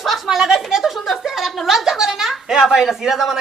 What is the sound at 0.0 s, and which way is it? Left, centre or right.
A woman's voice, centre.